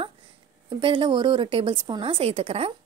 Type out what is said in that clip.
இப்போ இதில் ஒரு ஒரு டேபிள் ஸ்பூனாக சேர்த்துக்கிறேன்.